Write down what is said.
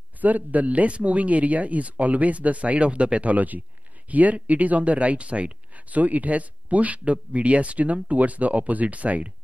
Sir, the less moving area is always the side of the pathology. Here it is on the right side, so it has pushed the mediastinum towards the opposite side.